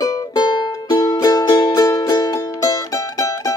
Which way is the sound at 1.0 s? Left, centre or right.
Left.